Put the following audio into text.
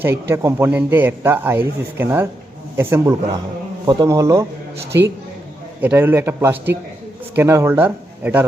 চারটা কম্পোনেন্টে একটা iris scanner assemble করা হয়। প্রথম হলো স্টিক, এটা হলো একটা plastic scanner holder, এটা।